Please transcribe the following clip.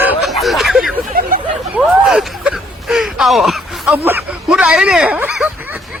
เอา ผู้ใดเนี่ย